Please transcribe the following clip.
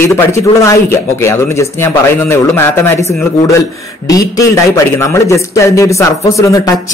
ചെയ്ത് പഠിച്ചിട്ടുള്ളതായിരിക്കാം. ഓക്കെ, അതുകൊണ്ട് ജസ്റ്റ് ഞാൻ പറയുന്നതേ ഉള്ളൂ. മാത്തമാറ്റിക്സ് നിങ്ങൾ കൂടുതൽ ഡീറ്റെയിൽഡ് ആയി പഠിക്കും. നമ്മൾ ജസ്റ്റ് അതിന്റെ ഒരു സർഫസിൽ ഒന്ന് ടച്ച്.